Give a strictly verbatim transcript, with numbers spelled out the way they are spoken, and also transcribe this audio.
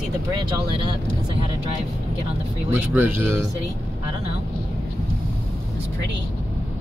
See the bridge all lit up because I had to drive and get on the freeway. and go to Which bridge? The Daly City. I don't know. It's pretty.